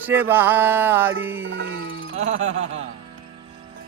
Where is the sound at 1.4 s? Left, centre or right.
Right.